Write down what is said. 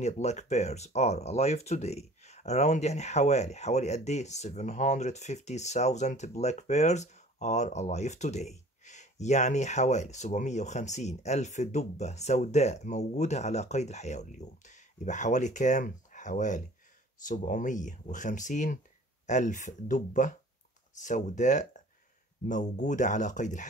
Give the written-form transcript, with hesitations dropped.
Black bears are alive today. Around يعني حوالي، حوالي قد إيه؟ 750,000 black bears are alive today. يعني حوالي 750 ألف دبة سوداء موجودة على قيد الحياة اليوم. يبقى حوالي كام؟ حوالي 750 ألف دبة سوداء موجودة على قيد الحياة.